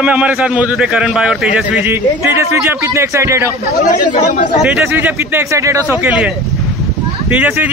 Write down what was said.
हमारे साथ मौजूद है करण भाई और तेजस्वी जी। तेजस्वी जी, आप कितने एक्साइटेड हो? तेजस्वी जी, आप कितने एक्साइटेड हो शो के लिए? तेजस्वी जी।